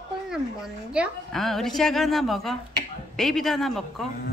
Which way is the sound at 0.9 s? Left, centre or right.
Centre.